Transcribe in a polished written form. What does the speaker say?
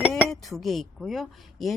두 개 있고요.